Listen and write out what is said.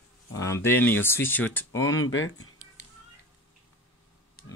And then you switch it on back.